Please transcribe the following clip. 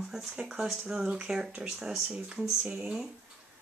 Let's get close to the little characters though so you can see.